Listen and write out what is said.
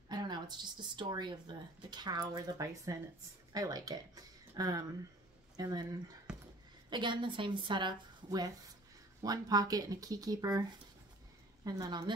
I don't know, it's just a story of the cow or the bison. I like it. And then again, the same setup with one pocket and a keykeeper. And then on this